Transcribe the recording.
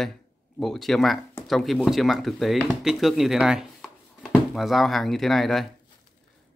Bộ chia mạng, trong khi bộ chia mạng thực tế kích thước như thế này mà giao hàng như thế này đây.